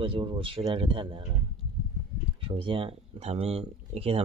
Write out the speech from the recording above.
做救助实在是太难了。首先，他们给他。